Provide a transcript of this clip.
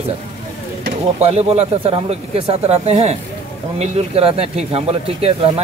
Sir वो पहले बोला था सर हम लोग के साथ रहते हैं, तो मिलजुल के रहते हैं, ठीक है। हम बोले ठीक है, रहना।